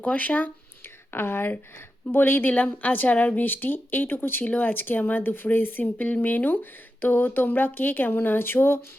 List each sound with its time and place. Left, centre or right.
0.0 s speech: left
1.1 s speech: left
2.5 s speech: left